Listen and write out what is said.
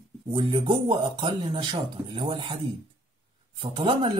واللي جوه أقل نشاطا اللي هو الحديد. فطالما اللي